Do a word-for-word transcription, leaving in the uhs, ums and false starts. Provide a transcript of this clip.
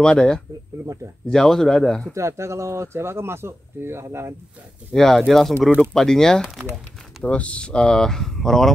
Belum ada ya? Belum ada. Di Jawa sudah ada. Sudah ada, kalau Jawa kan masuk di lahan-lahan. Ya, dia langsung geruduk padinya. Iya. Terus uh, orang-orang.